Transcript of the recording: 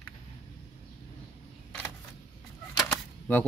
Và.